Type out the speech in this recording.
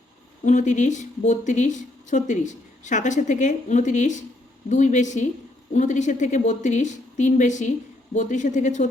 29, 32, 36। 27-এর থেকে 29 2 বেশি, 29-এর থেকে 32 3 বেশি, 32-এর থেকে